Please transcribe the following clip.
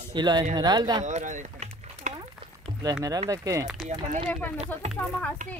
¿Y la Esmeralda? ¿La Esmeralda qué? Que mire, pues nosotros somos así.